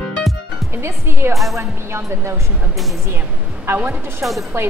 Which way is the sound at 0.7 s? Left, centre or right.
Right.